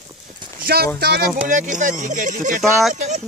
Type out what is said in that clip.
J'entends le moulin qui fait tic tic tac.